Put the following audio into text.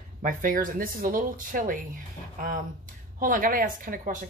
My fingers, and this is a little chilly. Hold on, I gotta ask kind of question.